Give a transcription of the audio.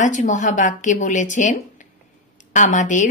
আজ মহাবাক্যে বলেছেন, আমাদের।